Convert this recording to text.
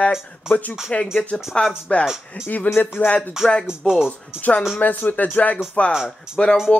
But you can't get your pops back, even if you had the Dragon Balls. You trying to mess with that Dragon Fire, but I'm walking.